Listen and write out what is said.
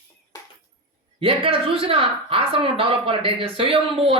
ఎక్కడ చూసినా ఆశ్రమం డెవలప్ అవ్వాలంటే ఏం చేస్తారు? స్వయంభూ.